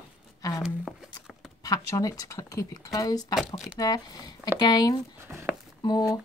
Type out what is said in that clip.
patch on it to keep it closed. Back pocket there. Again, more.